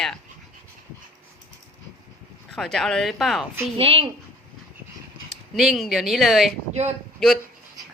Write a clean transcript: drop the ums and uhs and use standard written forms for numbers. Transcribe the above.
เขาจะเอาอะไรหรือเปล่าฟี่ นิ่ง นิ่งเดี๋ยวนี้เลย หยุด หยุด